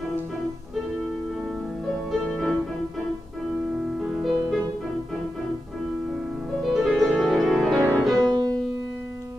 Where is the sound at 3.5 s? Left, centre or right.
Centre.